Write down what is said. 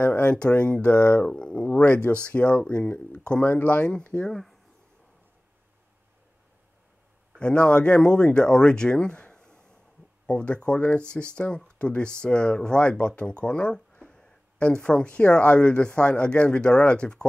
I'm entering the radius here in command line here. And now again moving the origin of the coordinate system to this right bottom corner. And from here I will define again with the relative